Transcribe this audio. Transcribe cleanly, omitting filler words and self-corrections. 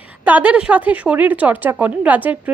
তাদের সাথে শরীর চর্চা করেন রাজ্যের।